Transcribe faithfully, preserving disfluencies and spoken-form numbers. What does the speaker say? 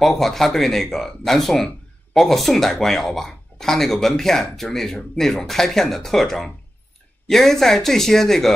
包括他对那个南宋，包括宋代官窑吧，他那个纹片就是那种那种开片的特征，因为在这些这个。